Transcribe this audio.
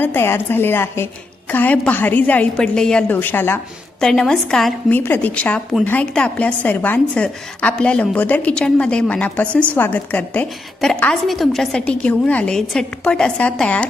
तयार झालेला आहे. काय भारी जाळी पडले या डोशाला. तर नमस्कार, मी प्रतीक्षा पुन्हा एकदा आपल्या सर्वांचं आपल्या लंबोदर किचनमध्ये मनापासून स्वागत करते. तर आज मी तुमच्यासाठी घेऊन आले झटपट असा तयार.